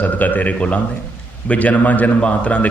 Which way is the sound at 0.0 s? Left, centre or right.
Left.